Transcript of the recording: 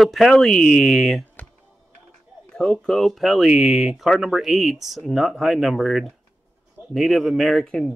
Peli. Kokopelli. Card number 8, not high numbered. Native American